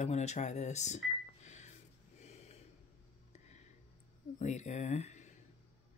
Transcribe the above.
I'm gonna try this later.